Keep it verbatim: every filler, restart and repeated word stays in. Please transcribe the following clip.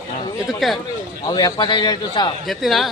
ಇದಕ್ಕೆ? ಅವು ಎಪ್ಪತ್ತೈದು ಹೇಳ್ತೀವಿ ಸರ್. ಜೊತೆನಾ?